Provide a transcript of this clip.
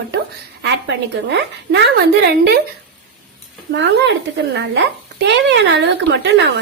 மட்டும் ஆட் பண்ணிக்கோங்க. நான் வந்து 2 மாங்காய் எடுத்துக்கிறதுனால தேவையான அளவுக்கு மட்டும் நான்